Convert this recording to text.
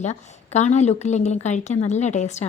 കാണാൻ ലുക്കില്ലെങ്കിലും കഴിക്കാൻ നല്ല ടേസ്റ്റാണ്.